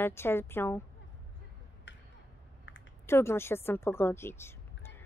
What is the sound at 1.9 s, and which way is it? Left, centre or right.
Tick-tock, left.